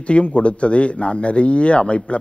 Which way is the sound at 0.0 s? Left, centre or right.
Left.